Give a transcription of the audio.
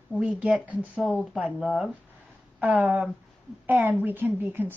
We get consoled by love, and we can be